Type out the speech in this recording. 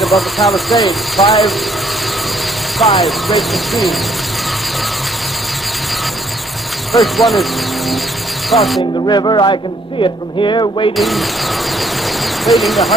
Above the Palisades, five great machines. First one is crossing the river. I can see it from here, wading.